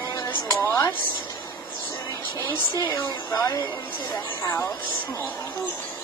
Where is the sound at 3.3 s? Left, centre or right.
Left.